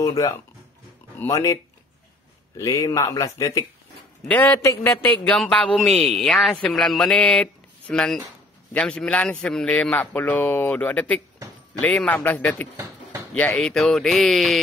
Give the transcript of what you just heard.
2 menit 15 detik. Detik-detik gempa bumi ya, 9 menit 9, jam 9.52 detik 15 detik, yaitu di.